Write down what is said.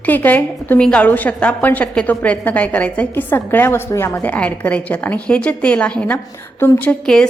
ठीक आहे, तुम्ही गाळू शकता, पण शक्यतो प्रयत्न काय करायचा आहे की सगळ्या वस्तू यामध्ये ॲड करायच्या आहेत. आणि हे जे तेल आहे ना, तुमचे केस